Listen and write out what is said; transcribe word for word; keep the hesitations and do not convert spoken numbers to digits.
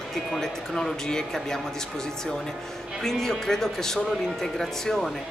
Con le tecnologie che abbiamo a disposizione. Quindi io credo che solo l'integrazione.